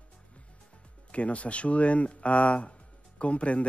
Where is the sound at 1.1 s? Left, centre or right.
Left.